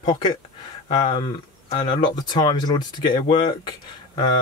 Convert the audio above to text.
Pocket, and a lot of the times in order to get it work,